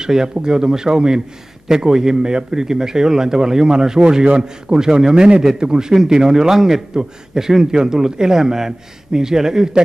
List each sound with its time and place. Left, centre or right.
0.0 s a man's voice: centre